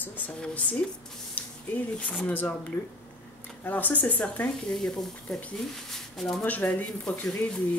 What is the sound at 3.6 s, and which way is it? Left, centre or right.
Speech, left.